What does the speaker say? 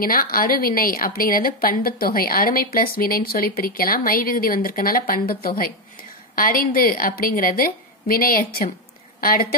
அருவினை அப்படிங்கிறது பண்பு தொகை. அருமை பிளஸ் வினைன்னு சொல்லி பிரிக்கலாம். மை விகுதி வந்திருக்கனால பண்பு தொகை. அறிந்து அப்படிங்கிறது வினையச்சம். அடுத்து